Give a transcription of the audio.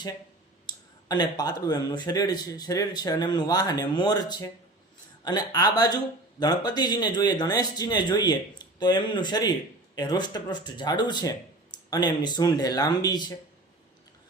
છે અને પાતળું એમનું શરીર છે અને એમનું વાહન એ મોર છે. અને આ બાજુ ગણપતિજીને જોઈએ, ગણેશજીને જોઈએ તો એમનું શરીર એ હૃષ્ટપૃષ્ટ જાડું છે અને એમની સૂંઢ એ લાંબી છે.